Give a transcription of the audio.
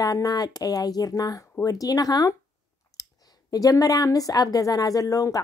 ክዳንና ቀያይርና ወዲእና ኸዓ መጀመርያ ምስ ኣብ ገዛና ዘሎ እንቋዕ።